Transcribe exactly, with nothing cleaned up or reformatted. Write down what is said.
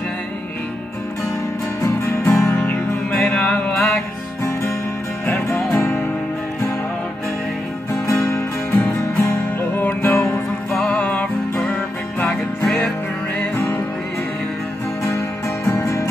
Jane. You may not like us, that won't ruin our day. Lord knows I'm far from perfect, like a drifter in the wind.